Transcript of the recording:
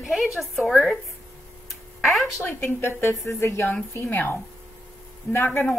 Page of Swords. I actually think that this is a young female. Not gonna